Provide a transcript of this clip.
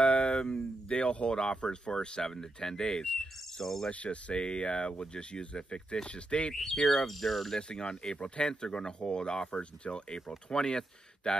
They'll hold offers for 7 to 10 days. So let's just say we'll just use a fictitious date here of their listing on April 10th. They're going to hold offers until April 20th. That